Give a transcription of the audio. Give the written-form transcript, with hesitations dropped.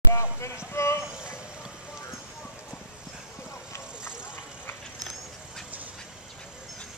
Finish through.